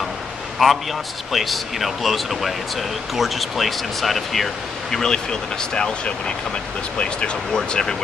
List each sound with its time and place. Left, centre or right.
0.6 s speech: centre
4.9 s speech: centre
7.5 s speech: centre